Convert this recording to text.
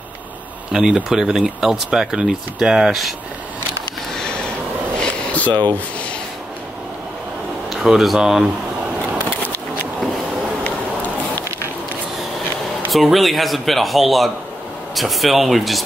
I need to put everything else back underneath the dash. So, hood is on. So it really hasn't been a whole lot to film. We've just